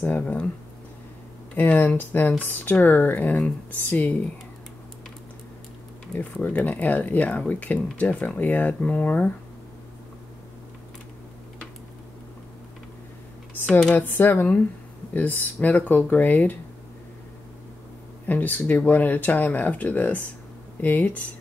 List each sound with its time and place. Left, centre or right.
0.0 s speech: left
1.5 s speech: left
6.1 s speech: left
14.0 s speech: left
18.2 s speech: left